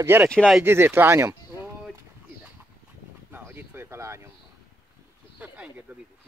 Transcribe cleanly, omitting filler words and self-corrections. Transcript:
Gyere, csinálj egy izét, lányom! Úgy, ide. Na, hogy itt vagyok a lányommal. Engedd a vizet.